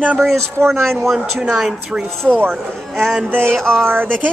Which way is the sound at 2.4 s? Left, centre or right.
Right.